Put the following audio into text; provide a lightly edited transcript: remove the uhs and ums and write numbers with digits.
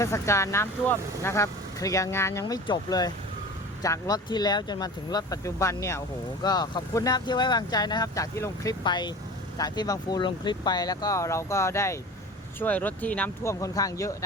ทศกาลน้ำท่วมนะครับ เคลียร์งานยังไม่จบเลย จากรถที่แล้วจนมาถึงรถปัจจุบันเนี่ยโอ้โหก็ขอบคุณนะครับที่ไว้วางใจนะครับ จากที่ลงคลิปไป จากที่บางฟูลงคลิปไปแล้วก็เราก็ได้ ช่วยรถที่น้ำท่วมค่อนข้างเยอะนะ